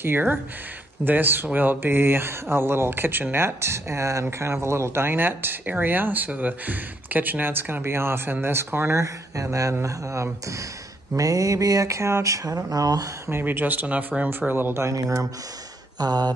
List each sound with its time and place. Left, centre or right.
0.0 s speech: right
9.0 s speech: right
11.1 s speech: right
13.3 s speech: right
14.5 s speech: right
14.8 s speech: right
16.0 s a sound: right